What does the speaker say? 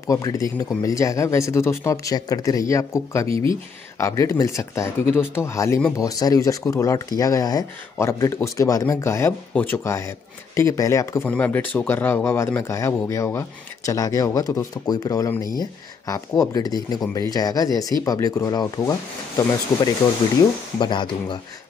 आपको अपडेट देखने को मिल जाएगा। वैसे तो दोस्तों आप चेक करते रहिए, आपको कभी भी अपडेट मिल सकता है, क्योंकि दोस्तों हाल ही में बहुत सारे यूजर्स को रोल आउट किया गया है और अपडेट उसके बाद में गायब हो चुका है। ठीक है, पहले आपके फ़ोन में अपडेट शो कर रहा होगा, बाद में गायब हो गया होगा, चला गया होगा। तो दोस्तों कोई प्रॉब्लम नहीं है, आपको अपडेट देखने को मिल जाएगा। जैसे ही public roll out होगा तो मैं उसके ऊपर एक और वीडियो बना दूंगा।